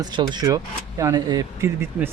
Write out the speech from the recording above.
Çalışıyor. Yani pil bitmesi.